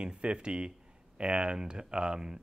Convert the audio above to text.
50, and